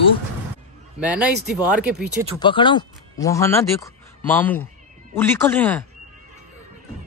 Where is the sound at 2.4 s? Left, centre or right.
Centre.